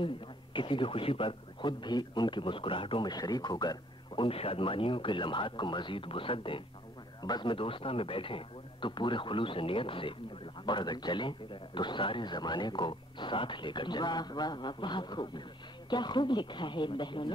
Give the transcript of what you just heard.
किसी की खुशी पर खुद भी उनकी मुस्कुराहटों में शरीक होकर उन शादमानियों के लम्हात को मजीद वसअत दें। बज़्म दोस्तां में बैठें तो पूरे खुलूस नीयत से, और अगर चलें तो सारे जमाने को साथ लेकर चलें। वाह वाह वाह, बहुत खूब, क्या खूब लिखा है इन बहनों ने।